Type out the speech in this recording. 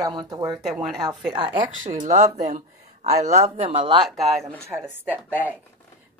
I want to work that one outfit. I actually love them. I love them a lot, guys. I'm going to try to step back.